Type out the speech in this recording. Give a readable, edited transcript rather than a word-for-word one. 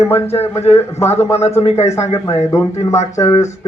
म्हणजे माझं मनाचं मी काही सांगत नाही. 2-3 मागच्या वेळेस.